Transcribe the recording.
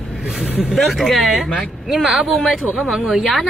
Tức ghê á. Nhưng mà ở Buôn Mê Thuột á mọi người, gió nó.